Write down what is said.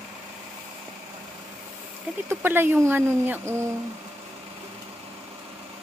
Ganito pala yung ano niya, oh.